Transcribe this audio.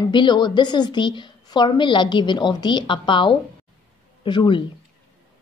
Below, this is the formula given of the Appau rule.